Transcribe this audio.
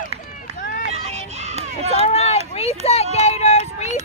It's all right. Reset, Gators. Reset.